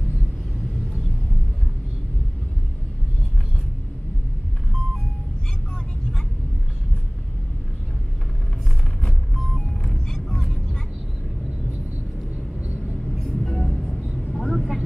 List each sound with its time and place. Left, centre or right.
9.0 s vehicle: centre
12.6 s vehicle: right
13.4 s music: centre
14.3 s vehicle: centre